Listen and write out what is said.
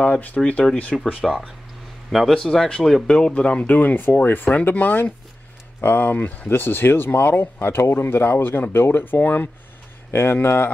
Dodge 330 Superstock. Now this is actually a build that I'm doing for a friend of mine. This is his model. I told him that I was going to build it for him, and